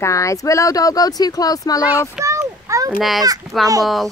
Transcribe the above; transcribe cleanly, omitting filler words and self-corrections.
Guys, Willow, don't go too close, my love. And there's Bramwell.